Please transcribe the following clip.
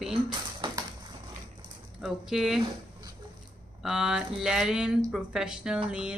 Paint. Okay, Larin Professional Nail.